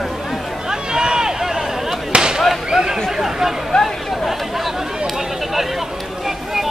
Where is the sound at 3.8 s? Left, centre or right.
Centre.